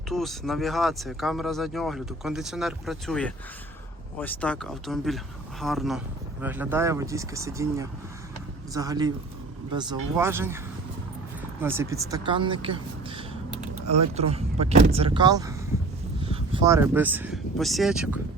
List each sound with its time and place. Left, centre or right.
0.1 s speech: centre
10.2 s speech: centre
11.6 s speech: centre
13.8 s speech: right
14.2 s speech: centre